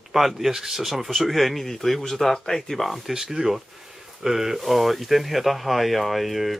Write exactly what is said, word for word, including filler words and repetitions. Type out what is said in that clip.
Bare jeg, som et forsøg herinde i drivhuset, der er rigtig varmt, det er skide godt. Øh, og i den her, der har jeg øh,